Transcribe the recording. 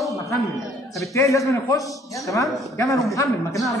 محمل، فبالتالي لازم يخش، تمام، جمل ومحمل، ما كان.